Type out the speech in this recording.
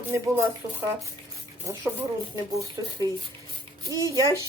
Не була суха, щоб ґрунт не був сухий. І я